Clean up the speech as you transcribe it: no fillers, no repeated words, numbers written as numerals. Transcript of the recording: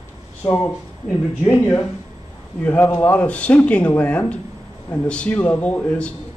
So in Virginia, you have a lot of sinking land, and the sea level is